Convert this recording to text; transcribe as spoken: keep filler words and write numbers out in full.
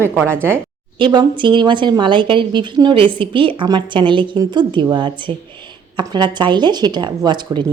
করা যায় এবং চিংড়ি মাছের মালাইকারির বিভিন্ন রেসিপি আমার চ্যানেলে কিন্তু দেওয়া আছে, আপনারা চাইলে সেটা ওয়াচ করে নিতে।